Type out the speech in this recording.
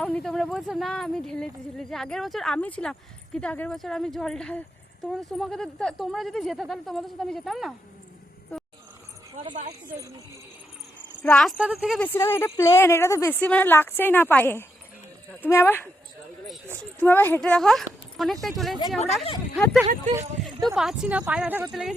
তোমরা বলছো না আমি ঢেলেছি ঢেলেছি। আগের বছর আমি ছিলাম, কিন্তু আগের বছর আমি জল ঢাল তোমাকে তো, তোমরা যদি যেতে তাহলে তোমাদের সাথে আমি যেতাম না। রাস্তাতে থেকে বেশি লাগে এটা প্লেন, এটা তো বেশি মানে লাগছেই না পায়ে। তুমি আবার হেঁটে দেখো, অনেকটাই চলে এসেছি আমরা হাঁটতে হাঁটতে, তো পাচ্ছি না, পায়ে ব্যথা করতে লেগেছে।